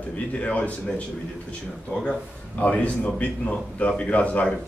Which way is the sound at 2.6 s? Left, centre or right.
Centre.